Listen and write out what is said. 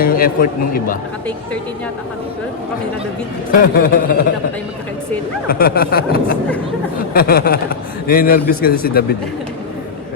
Yung effort ng iba. Naka-take 13 yata kami. Pero kung kami na David, dapat tayo magkaka-eksena. Ninervous kasi si David eh.